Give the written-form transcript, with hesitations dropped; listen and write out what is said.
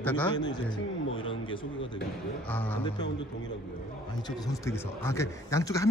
모니터에는 이제 팀 뭐 이런 게 소개가 되고 있고요. 반대편도 동일하고요. 아, 이쪽도 선수 대기석. 아, 그러니까 양쪽에 한.